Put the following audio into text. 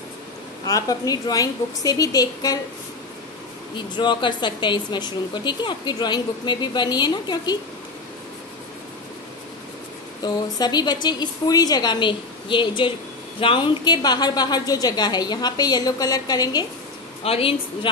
आप अपनी drawing book से भी देखकर ड्रॉ कर सकते हैं इस मशरूम को, ठीक है। आपकी ड्राइंग बुक में भी बनी है ना, क्योंकि तो सभी बच्चे इस पूरी जगह में, ये जो राउंड के बाहर बाहर जो जगह है, यहाँ पे येलो कलर करेंगे और इन।